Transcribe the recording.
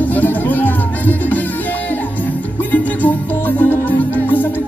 Y le entrego todo.